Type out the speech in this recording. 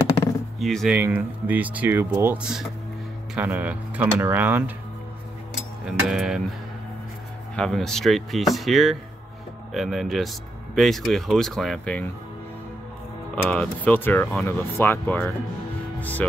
using these two bolts kind of coming around and then having a straight piece here, and then just basically hose clamping the filter onto the flat bar. So.